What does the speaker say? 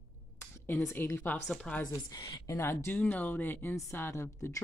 And it's 85 surprises. And I do know that inside of the